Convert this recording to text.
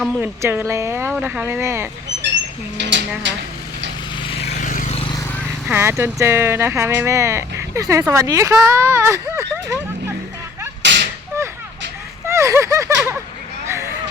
หมื่นเจอแล้วนะคะแม่แม่ๆนี่นะคะ หาจนเจอนะคะแม่แม่ๆสวัสดีค่ะ